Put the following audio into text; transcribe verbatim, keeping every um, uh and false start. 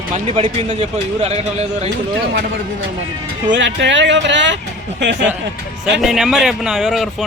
మండి పడిపోయిందని చెప్పి ఎవరు అడగటం లేదు రైతులు. సార్, నీ నెంబర్ చెప్పు, నా ఎవరొకరు ఫోన్.